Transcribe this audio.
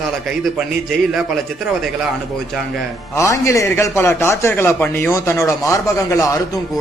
கைது பண்ணி ஜெயில பல சித்திரவதைகளை அனுபவிச்சாங்க. ஆங்கிலேயர்கள் பல டார்ச்சர்களை பண்ணியும் தன்னோட மார்பகங்களை அறுத்தும் கூட.